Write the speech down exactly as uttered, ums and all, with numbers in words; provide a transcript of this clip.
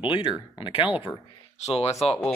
Bleeder on the caliper. So I thought, well,